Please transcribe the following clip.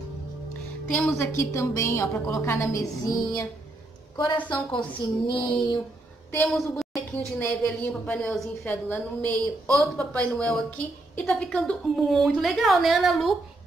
Temos aqui também, ó, pra colocar na mesinha, coração com sininho. Temos o bonequinho de neve ali, um Papai Noelzinho enfiado lá no meio, outro Papai Noel aqui. E tá ficando muito legal, né, Ana Lu?